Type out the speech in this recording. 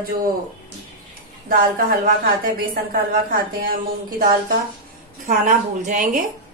जो दाल का हलवा खाते हैं, बेसन का हलवा खाते हैं, मूंग की दाल का खाना भूल जाएंगे।